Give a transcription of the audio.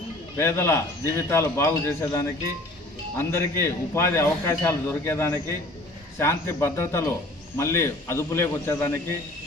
పేదల జీవితాలు బాగు చేసేదానికి, అందరికీ ఉపాధి అవకాశాలు దొరికేదానికి, శాంతి భద్రతలు మళ్ళీ అదుపులోకి వచ్చేదానికి.